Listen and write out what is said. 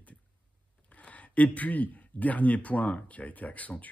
Et puis, dernier point qui a été accentué.